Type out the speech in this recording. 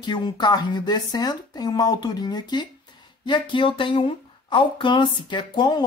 Aqui um carrinho descendo, tem uma alturinha aqui, e aqui eu tenho um alcance, que é quão